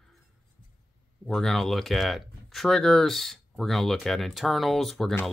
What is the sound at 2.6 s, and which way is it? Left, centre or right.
Speech, centre.